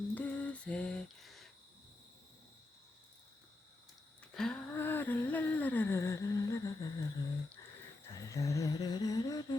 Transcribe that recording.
드세.